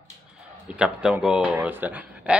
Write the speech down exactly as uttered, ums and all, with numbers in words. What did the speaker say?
E capitão gosta. É.